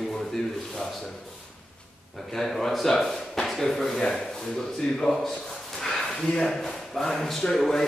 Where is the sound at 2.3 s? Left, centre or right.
Centre.